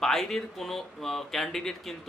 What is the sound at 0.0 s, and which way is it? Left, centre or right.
Speech, centre.